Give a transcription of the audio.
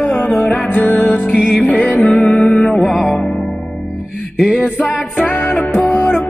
But I just keep hitting the wall. It's like trying to put a